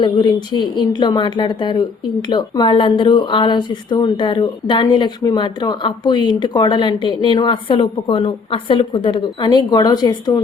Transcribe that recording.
గురించి ఇంట్లో మాట్లాడతారు. ఇంట్లో వాళ్ళందరూ ఆలోచిస్తూ ఉంటారు. ధాన్యలక్ష్మి మాత్రం అప్పు ఈ ఇంటి కోడలంటే నేను అస్సలు ఒప్పుకోను, అస్సలు కుదరదు అని గొడవ చేస్తూ.